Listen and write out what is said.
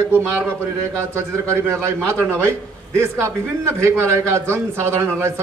को मारमा परिरहेका चलचित्रकर्मीहरूलाई मात्र नभई देशका विभिन्न भेगमा रहेका जनसाधारणहरूलाई।